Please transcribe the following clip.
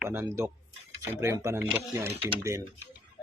Panandok. Siyempre yung panandok niya itim din.